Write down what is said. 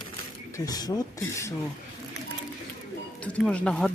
Ти що, ти що? Тут можна.